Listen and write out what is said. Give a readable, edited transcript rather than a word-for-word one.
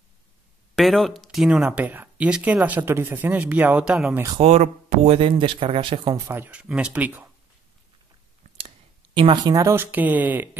Pero tiene una pega, y es que las actualizaciones vía OTA a lo mejor pueden descargarse con fallos. Me explico. Imaginaros que